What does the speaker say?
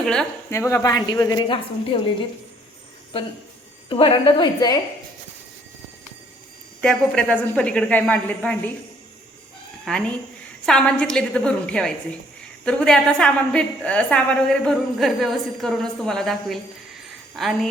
सगळं. नाही बघा, भांडी वगैरे घासून ठेवलेली, पण वरांडात व्हायचं आहे. त्या कोपऱ्यात अजून पलीकडे काय मांडलेत भांडी आणि सामान जिथले तिथं भरून ठेवायचे. तर उद्या आता सामान वगैरे भरून घर व्यवस्थित करूनच तुम्हाला दाखवेल. आणि.